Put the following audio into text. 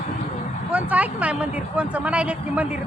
कोणचं आहे की नाही मंदिर? कोणचं म्हणायलेत की मंदिर.